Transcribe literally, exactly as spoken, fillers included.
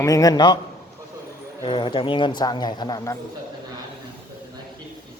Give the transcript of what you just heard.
มีเงินเนาะ เออเขาจะมีเงินสร้างใหญ่ขนาดนั้น ศาสนาเนี่ยนะศาสนาคริสต์